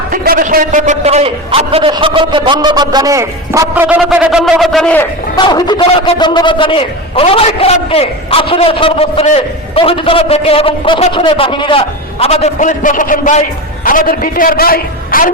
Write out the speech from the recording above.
আর্থিকভাবে সহায়তা করতে পারি। আপনাদের সকলকে ধন্যবাদ জানিয়ে, ছাত্র জনতাকে ধন্যবাদ জানিয়ে, তাওহীদি জনতাকে ধন্যবাদ জানিয়ে, ওলামায়ে কেরামকে, আসলে সর্বস্তরে তৌহিদি জনতাকে এবং প্রশাসনের বাহিনীরা, আমাদের পুলিশ প্রশাসন ভাই, আমাদের বিটিআর ভাই।